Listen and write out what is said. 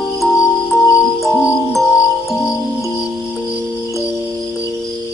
(no speech)